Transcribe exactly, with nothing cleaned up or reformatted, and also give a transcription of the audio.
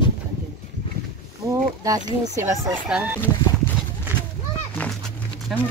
म दार्जिलिङ सेवा संस्था।